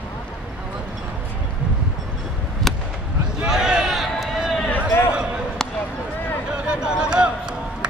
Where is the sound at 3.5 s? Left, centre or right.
Centre.